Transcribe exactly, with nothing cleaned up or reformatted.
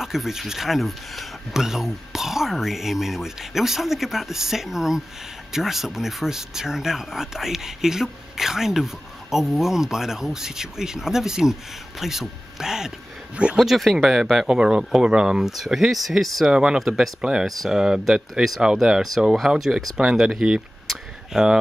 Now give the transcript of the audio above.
Livakovic was kind of below par in many ways. There was something about the setting room dress up when they first turned out. I, I, he looked kind of overwhelmed by the whole situation. I've never seen him play so bad. Really. What do you think by, by over, overwhelmed? He's, he's uh, one of the best players uh, that is out there. So how do you explain that he uh,